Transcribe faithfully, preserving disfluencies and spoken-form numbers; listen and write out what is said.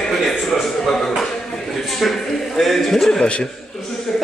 To nie, przepraszam, to bardzo. Nagrywa się.